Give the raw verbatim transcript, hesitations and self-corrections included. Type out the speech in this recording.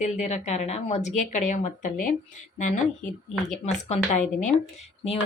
ಗೊತ್ತಿಲ್ಲದಿರೋ ಕಾರಣ ಮಜ್ಜಿಗೆ ಕಡೆಯೋ ಮತ್ತಲ್ಲಿ ನಾನು ಹೀಗೆ ಮಸ್ಕೊತಾ ಇದ್ದೀನಿ. ನೀವು.